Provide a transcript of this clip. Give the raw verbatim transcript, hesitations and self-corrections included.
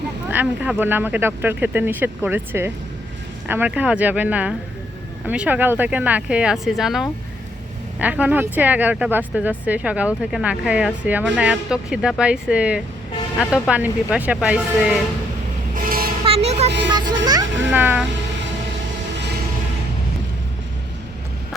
আমি খাবো না, আমাকে ডক্টর খেতে নিষেধ করেছে, আমার খাওয়া যাবে না। আমি সকাল থেকে না খেয়ে আছি জানো, এখন হচ্ছে এগারোটা বাজতে যাচ্ছে, সকাল থেকে না খেয়ে আছি। আমার না এত খিদা পাইছে, এত পানি পিপাসা পাইছে। পানি খাতে পারছো না? না।